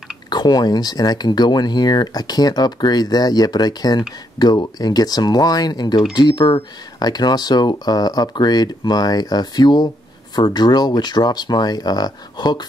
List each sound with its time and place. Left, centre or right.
0.3 s speech: left